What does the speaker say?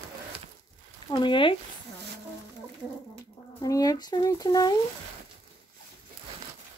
Any eggs? Any eggs for me tonight?